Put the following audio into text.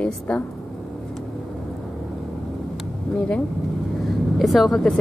Esta. Miren, esa hoja que se